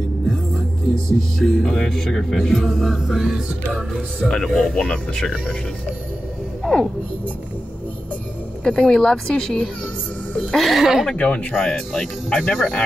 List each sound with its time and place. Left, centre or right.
1.4 s speech: centre
2.7 s music: centre
3.3 s speech: centre
4.2 s speech: left
6.6 s speech: centre
8.6 s speech: centre
10.5 s music: centre
10.8 s speech: centre
11.1 s speech: left
11.5 s speech: centre
12.3 s speech: left